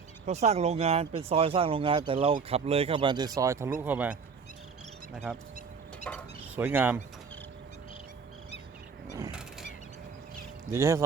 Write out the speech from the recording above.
เขาสร้างโรงงานเป็นซอยสร้างโรงงาน แต่เราขับเลยเข้ามาในซอยทะลุเข้ามานะครับ สวยงาม เดี๋ยวจะให้